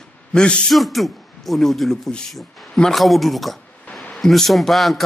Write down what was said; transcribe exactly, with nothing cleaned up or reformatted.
Mais surtout au niveau de l'opposition. Man xaw ma Doudou Ka. Nous sommes pas en.